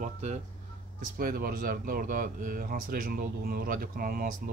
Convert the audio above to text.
Wattdır. Display də var üzərində. Orada hansı rejimdə olduğunu, radio kanalının hansında.